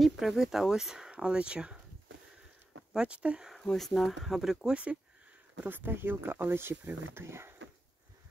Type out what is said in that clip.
І привита ось алича. Бачите, ось на абрикосі росте гілка аличі привитої.